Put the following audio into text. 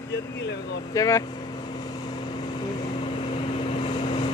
เย็นงี้เลยก่อน ใช่ไหม